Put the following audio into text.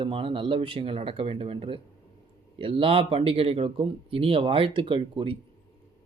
விதமான நல்ல விஷயங்கள் நடக்க வேண்டும் என்று எல்லா பண்டிகைகளுக்கும் இனிய வாழ்த்துக்கள் கூறி.